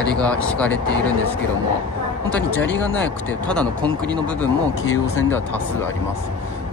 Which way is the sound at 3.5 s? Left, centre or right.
Centre.